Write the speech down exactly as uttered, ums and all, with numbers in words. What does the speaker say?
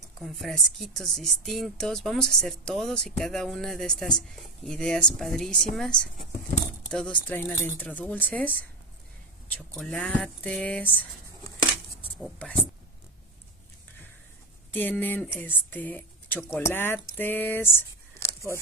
Con frasquitos distintos. Vamos a hacer todos y cada una de estas ideas padrísimas. Todos traen adentro dulces, chocolates o pastel. Tienen este chocolates.